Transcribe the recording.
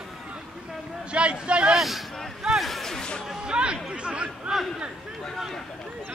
Jake, stay there.